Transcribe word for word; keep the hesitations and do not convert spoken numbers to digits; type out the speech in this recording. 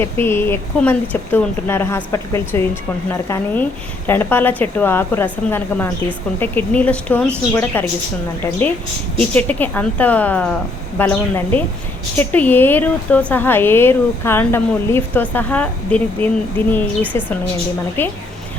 చెప్పి ఎక్కువ మంది చెప్తూ ఉంటున్నారు, హాస్పిటల్కి వెళ్ళి చూయించుకుంటున్నారు. కానీ రణపాల చెట్టు ఆకు రసం కనుక మనం తీసుకుంటే కిడ్నీలో స్టోన్స్ని కూడా కరిగిస్తుందంటండి. ఈ చెట్టుకి అంత బలం ఉందండి. చెట్టు ఏరుతో సహా, ఏరు కాండము లీఫ్తో సహా దీనికి దీని దీని యూసెస్ ఉన్నాయండి మనకి.